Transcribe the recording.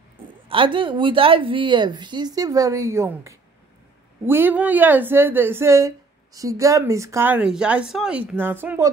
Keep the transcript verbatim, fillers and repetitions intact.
I think with I V F, she's still very young. We even hear say they say she get miscarriage. I saw it now. Somebody.